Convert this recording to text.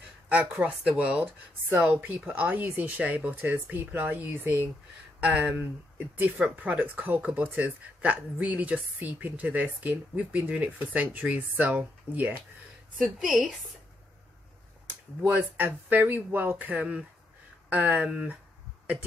Across the world. So people are using shea butters, people are using different products, cocoa butters that really just seep into their skin. We've been doing it for centuries, so yeah. So this was a very welcome addition.